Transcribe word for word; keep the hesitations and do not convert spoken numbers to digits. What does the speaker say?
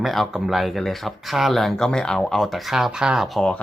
ไม่เอากำไรกันเลยครับ ค่าแรงก็ไม่เอาเอาแต่ค่าผ้าพอครับ